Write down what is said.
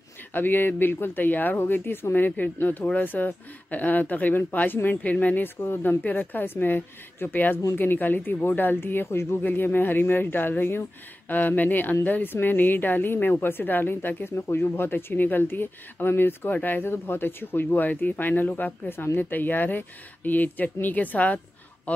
अब ये बिल्कुल तैयार हो गई थी। इसको मैंने फिर थोड़ा सा तकरीबन 5 मिनट फिर मैंने इसको दम पे रखा। इसमें जो प्याज भून के निकाली थी वो डाल दी है। खुशबू के लिए मैं हरी मिर्च डाल रही हूँ। मैंने अंदर इसमें नहीं डाली, मैं ऊपर से डाल रही हूँ ताकि इसमें खुशबू बहुत अच्छी निकलती है। अब हम इसको हटाए थे तो बहुत अच्छी खुशबू आई थी। फाइनल लुक आपके सामने तैयार है ये चटनी के साथ।